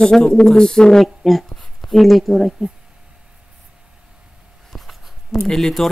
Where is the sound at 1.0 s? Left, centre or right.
Centre.